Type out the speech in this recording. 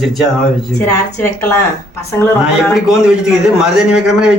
அதனால வச்சு. சரி அரைச்சி வைக்கலாம். பசங்களும் ரொம்ப நான் எப்படி கோந்து வச்சுட்டு மருதாணி வைக்கிற மாதிரி.